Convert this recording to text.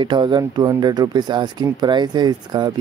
8,200 rupees asking price है इसका भी।